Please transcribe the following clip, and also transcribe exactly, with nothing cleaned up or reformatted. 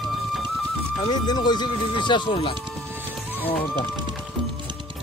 আমি দিন কইছি বিশ্বাস করো না। ও।